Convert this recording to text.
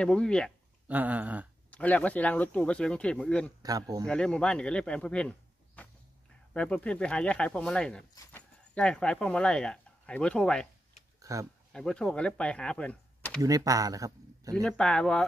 บ่มีเวียก ตอนแรกว่าสินั่งรถตู้ไปสิกรุงเทพฯ มื้ออื่น ครับผม ก็เลยหมู่บ้านนี่ก็เลยไปอำเภอเพ็ญ ไปอำเภอเพ็ญไปหายายขายพวงมาลัยน่ะ ยายขายพวงมาลัยก็ให้เบอร์โทรไว้ ครับ ให้เบอร์โทรก็เลยไปหาเพิ่น อยู่ในป่าเหรอครับ อยู่ในป่าบ่